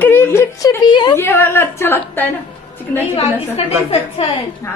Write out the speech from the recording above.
Cream चिपचिपी है। ये वाला अच्छा लगता है ना, चिकना चिकना सा। इसका टेस्ट अच्छा है।